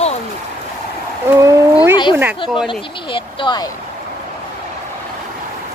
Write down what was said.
โอ้ย ผู้หนักกว่านี่ มันสิมีเห็ดจ้อย